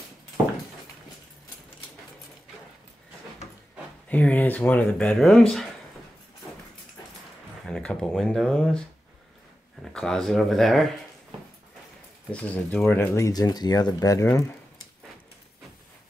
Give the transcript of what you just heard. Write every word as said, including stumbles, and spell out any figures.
Here is one of the bedrooms, and a couple windows, and a closet over there. This is a door that leads into the other bedroom.